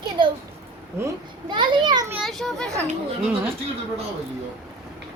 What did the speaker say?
হুম। ডালি আমি আর সবে খাবো।